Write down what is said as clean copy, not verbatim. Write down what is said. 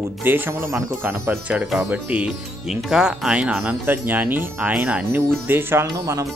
ఉద్దేశములు మనకు కనపరిచాడు. కాబట్టి ఇంకా ఆయన అనంత జ్ఞాని, ఆయన అన్ని ఉద్దేశాలను మనం